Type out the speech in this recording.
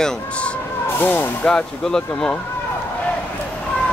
Films. Boom, got you. Good looking, Mo.